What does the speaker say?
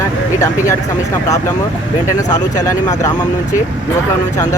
ఈ డంపింగ్ యార్డ్కి సంబంధించిన ప్రాబ్లమ్ వెంటనే సాల్వ్ చేయాలని మా గ్రామం నుంచి, యువకుల నుంచి అందరూ.